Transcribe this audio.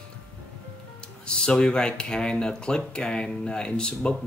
So you guys can click and inbox.